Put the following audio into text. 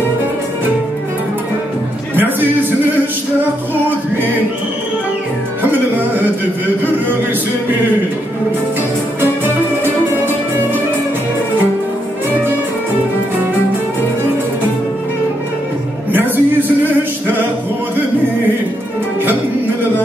Mi ɛziz nectaq udem-im, ḥemmleɣ ad bedreɣ isem-im. Mi ɛziz nectaq udem-im, ḥemmleɣ.